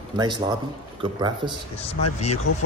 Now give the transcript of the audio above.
Nice lobby, good breakfast. This is my vehicle for